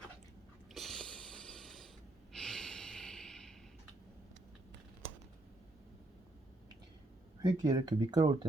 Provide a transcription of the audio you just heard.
획이 이렇게 미끄러울 때.